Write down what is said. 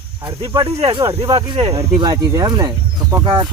અડધી પડી છે, હજુ અડધી બાકી છે. અડધી બાકી છે એમ ને? તો કોક.